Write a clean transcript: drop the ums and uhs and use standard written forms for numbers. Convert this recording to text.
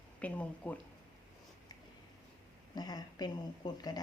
เป็นมงกุฎ นะคะ เป็นมงกุฎก็ได้